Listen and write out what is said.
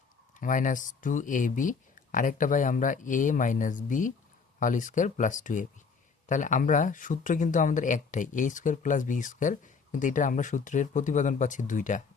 Minus two a b, আরেকটা পাই আমরা a minus b whole square plus two a b। তাহলে আমরা সূত্র কিন্তু আমাদের একটাই, a square plus b square, কিন্তু এটা আমরা সূত্রের প্রতিপাদন পাচ্ছি দুইটা।